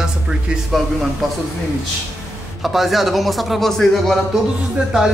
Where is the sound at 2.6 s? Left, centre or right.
Centre.